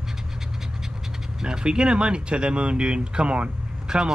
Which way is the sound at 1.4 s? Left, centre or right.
Centre.